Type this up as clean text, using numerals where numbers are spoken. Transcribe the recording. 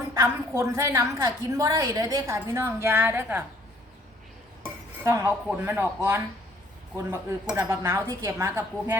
ตำคนใส่น้ำค่ะ กินบ่ได้เลยเด้อค่ะ พี่น้องยาเด้อค่ะ ต้องเอาขนมันออกก่อน ขนบักอือขนบักหนาวที่เก็บมากับกูแพ.